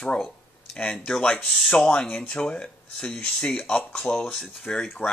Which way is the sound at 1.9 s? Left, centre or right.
Centre.